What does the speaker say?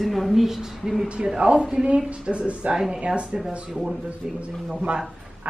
Sind noch nicht limitiert aufgelegt. Das ist seine erste Version, deswegen sind nochmal.